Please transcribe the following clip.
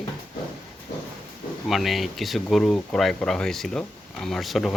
মানে কিছু গরু ক্রয় করা হয়েছিল আমার ছোট।